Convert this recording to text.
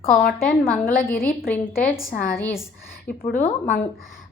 Cotton Mangalagiri printed saris. ఇప్పుడు.